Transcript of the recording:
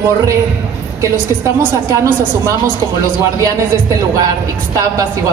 Red, que los que estamos acá nos asumamos como los guardianes de este lugar, Ixtapa y.